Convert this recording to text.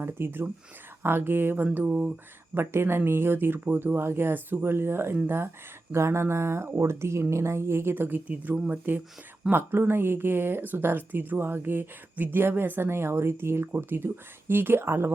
ಮಾಡ್ತಿದ್ದರು. ಹಾಗೇ ಒಂದು ಬಟ್ಟೆನ ನೇಯೋದಿರ್ಬೋದು, ಹಾಗೆ ಹಸುಗಳಿಂದ ಗಾಣನ ಒಡ್ದು ಎಣ್ಣೆನ ಹೇಗೆ ತೆಗಿತಿದ್ದರು, ಮತ್ತು ಮಕ್ಕಳನ್ನ ಹೇಗೆ ಸುಧಾರಿಸ್ತಿದ್ರು, ಹಾಗೆ ವಿದ್ಯಾಭ್ಯಾಸನ ಯಾವ ರೀತಿ ಹೇಳ್ಕೊಡ್ತಿದ್ರು, ಹೀಗೆ ಹಲವಾರು.